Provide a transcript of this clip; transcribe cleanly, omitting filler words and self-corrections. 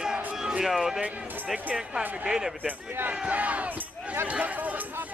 You know, they can't climb the gate evidently. Yeah.